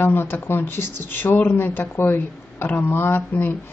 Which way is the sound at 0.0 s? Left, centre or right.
Left.